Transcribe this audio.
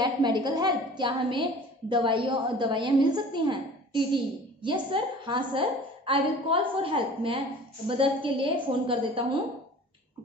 Medical help? क्या हमें दवाइयाँ मिल सकती हैं? TT, yes sir, हाँ sir. I will call for help, मैं मदद के लिए फ़ोन कर देता हूँ।